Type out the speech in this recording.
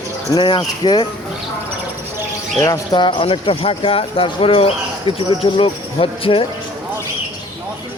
নেই আজকে, এই রাস্তা অনেকটা ফাঁকা, তারপরেও কিছু কিছু লোক হচ্ছে।